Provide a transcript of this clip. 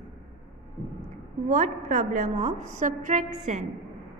Word problem of subtraction.